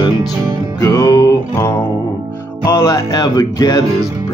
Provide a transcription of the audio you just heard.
To go on. All I ever get is.